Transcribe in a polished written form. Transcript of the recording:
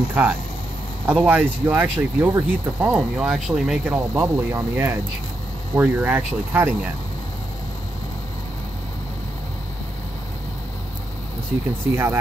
Cut. Otherwise, you'll actually, if you overheat the foam, you'll actually make it all bubbly on the edge where you're actually cutting it. So you can see how that.